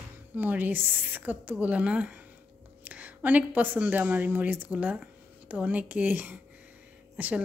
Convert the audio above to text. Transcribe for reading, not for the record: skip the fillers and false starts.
মরিচ কতগুলো না, অনেক পছন্দ আমার এই মরিচগুলা। তো অনেকে আসলে।